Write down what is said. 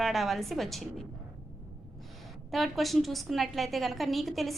పోరాడవలసి వచ్చింది. Third question చూసుకున్నట్లయితే కనుక నీకు తెలిసిన